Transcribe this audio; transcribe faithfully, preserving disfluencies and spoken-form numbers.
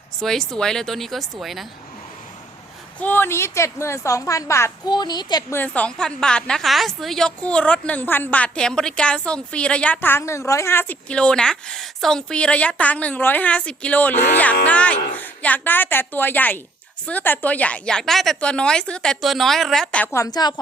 สวยๆเลยตัวนี้ก็สวยนะ คู่นี้ เจ็ดหมื่นสองพัน บาท คู่นี้ เจ็ดหมื่นสองพัน บาทนะคะ ซื้อยกคู่รถ หนึ่งพัน บาท แถมบริการส่งฟรีระยะทาง หนึ่งร้อยห้าสิบ กิโลนะ ส่งฟรีระยะทาง หนึ่งร้อยห้าสิบ กิโล หรืออยากได้ อยากได้แต่ตัวใหญ่ ซื้อแต่ตัวใหญ่ อยากได้แต่ตัวน้อย ซื้อแต่ตัวน้อย แล้วแต่ความชอบ